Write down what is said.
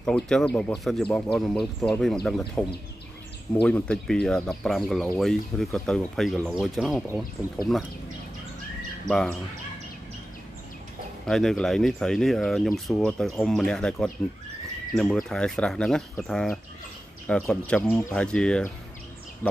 តូចចឹងបើសិនជាបងប្អូនមកមើលផ្ទាល់វិញមិនដឹងថាធំមួយបន្តិចពី15គីឡូអីឬក៏ទៅ20គីឡូអីចឹងបងប្អូនធំធំណាស់បាទហើយនៅកន្លែងនេះត្រីនេះខ្ញុំសួរទៅអ៊ំម្នាក់ដែលគាត់នៅមើលថែស្រះហ្នឹងគាត់ថាគាត់ចិញ្ចឹមប្រហែលជា